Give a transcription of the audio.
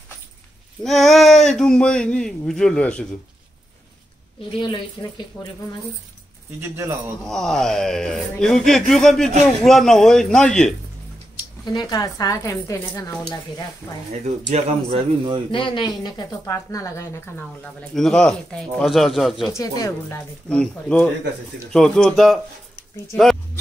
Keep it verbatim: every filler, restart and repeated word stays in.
নাই, এইটো মই এনেই ভিডিঅ' লৈ আছো। ভিডিঅ' লৈ কিনে কি কৰিব মানে? ইজিপ্ত লাগাও। এইটো কি দুই কাম ভিতৰত ঘূৰা নহয় না কি? এনেকা চাহ টাইমতে এনেকা না ওলাবি ৰাখ পাই। এইটো বিয়া কাম ঘূৰাবি নহয়। নাই নাই, এনেকা তো পাত না লগাই, এনেকা না ওলাব লাগে। এনেকা আচ্ছা আচ্ছা আচ্ছা। পিছেতে ওলাবি। ঠিক আছে, ঠিক আছে। তো তো তা। পিছে।